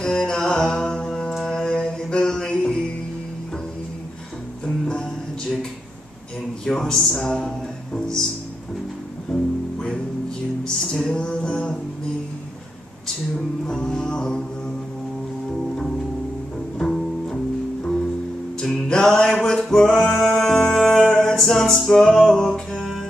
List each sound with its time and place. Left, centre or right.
0.0 s music: centre
1.4 s mantra: centre
4.6 s music: centre
6.6 s a sound: centre
7.2 s music: centre
9.3 s music: centre
13.7 s music: centre
16.7 s music: centre
18.6 s music: centre
19.4 s singing: centre